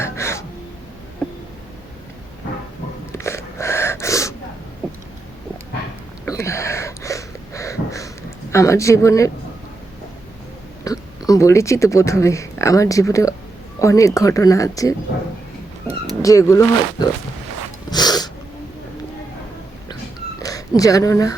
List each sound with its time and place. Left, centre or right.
0.0 s gasp: centre
3.1 s gasp: centre
6.2 s a sound: centre
10.8 s speech: centre
16.2 s speech: centre
17.9 s sneeze: centre
20.4 s speech: centre